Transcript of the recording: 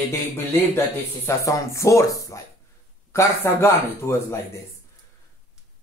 They believe that this is some force, like Carl Sagan, it was like this.